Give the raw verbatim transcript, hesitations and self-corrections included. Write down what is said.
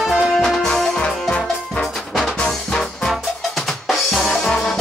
(no speech)